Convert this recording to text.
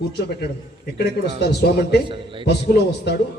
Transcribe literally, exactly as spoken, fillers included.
కూర్చోబెట్టడం. ఎక్కడెక్కడ వస్తారు స్వామి అంటే పసుపులో వస్తాడు.